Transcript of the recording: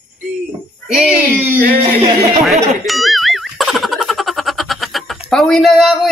Eh! Pauwi na nga ako.